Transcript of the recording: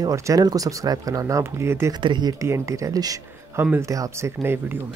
और चैनल को सब्सक्राइब करना ना भूलिए। देखते रहिए TNT relish. हम मिलते हैं आपसे एक नए वीडियो में।